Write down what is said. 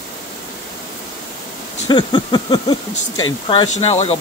Just came crashing out like a